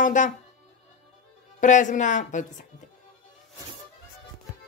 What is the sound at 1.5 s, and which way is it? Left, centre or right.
Speech, left.